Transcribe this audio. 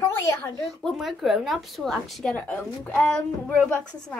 Probably 800. When we're grown-ups, we'll actually get our own Robuxes and